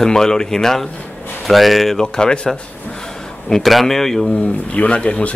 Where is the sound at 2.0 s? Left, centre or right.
Centre.